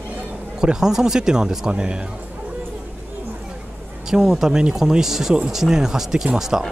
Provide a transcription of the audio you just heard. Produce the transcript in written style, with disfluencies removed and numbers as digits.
これハンサム設定なんですかね。今日のためにこの一年走ってきました。